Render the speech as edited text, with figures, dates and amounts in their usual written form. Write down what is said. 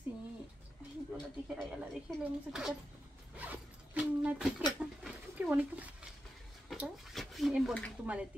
Sí. Ay, yo la tijera ya la dejé, le vamos a quitar una etiqueta. Ay, qué bonito. ¿Está bien bonito maletín.